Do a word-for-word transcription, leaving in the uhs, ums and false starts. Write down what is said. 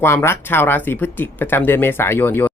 ความรักชาวราศีพฤศจิกประจำเดือนเมษายน